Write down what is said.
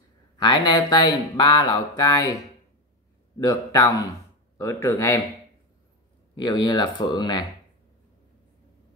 Hãy nêu tên ba loại cây được trồng ở trường em. Ví dụ như là phượng nè.